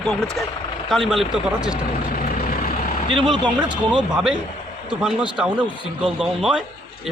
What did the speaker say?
কংগ্রেসকে কালিমালিপ্ত করার চেষ্টা করছে। তৃণমূল কংগ্রেস কোনোভাবেই তুফানগঞ্জ টাউনে উচ্ছৃঙ্খল দল নয়।